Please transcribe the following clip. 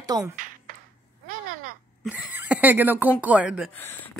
Tom. Não concorda.